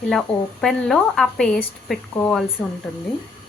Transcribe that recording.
ఇలా ఓపెన్లో ఆ పేస్ట్ పెట్టుకోవాల్సి ఉంటుంది.